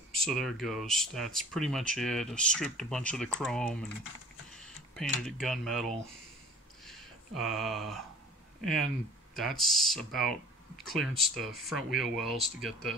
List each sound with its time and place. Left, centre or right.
0.1 s speech: centre